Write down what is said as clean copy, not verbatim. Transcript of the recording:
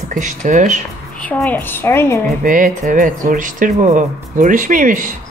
Sıkıştır. Şöyle şöyle mi? Evet, zor iştir bu. Zor iş miymiş?